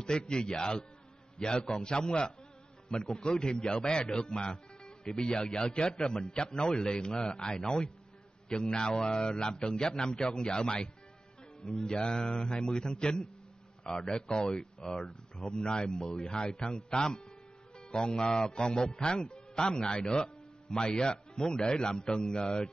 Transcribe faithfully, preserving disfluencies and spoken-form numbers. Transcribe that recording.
Tiếc với vợ, vợ còn sống á, mình còn cưới thêm vợ bé được mà. Thì bây giờ vợ chết á, mình chấp nối liền á, ai nói. Chừng nào làm trừng giáp năm cho con vợ mày? Dạ, hai mươi tháng chín. À, để coi, à, hôm nay mười hai tháng tám, còn còn một tháng tám ngày nữa. Mày á muốn để làm trừng.